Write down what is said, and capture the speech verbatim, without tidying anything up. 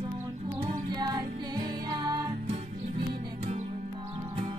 Cum i-ai creat, e binecuvântat.